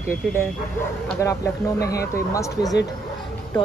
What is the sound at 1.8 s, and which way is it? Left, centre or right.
Speech, left.